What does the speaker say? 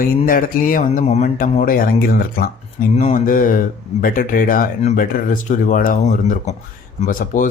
இந்த இடத்துலையே வந்து மொமெண்டமோடு இறங்கியிருந்திருக்கலாம். இன்னும் வந்து பெட்டர் ட்ரேடாக, இன்னும் better risk to ரிவார்டாகவும் இருந்திருக்கும். நம்ம சப்போஸ்.